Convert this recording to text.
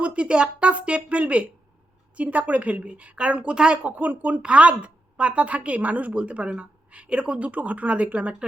পরবর্তীতে একটা স্টেপ ফেলবে, চিন্তা করে ফেলবে, কারণ কোথায় কখন কোন ফাঁদ পাতা থাকে মানুষ বলতে পারে না। এরকম দুটো ঘটনা দেখলাম, একটা।